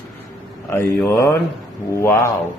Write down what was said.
Ayun. Wow.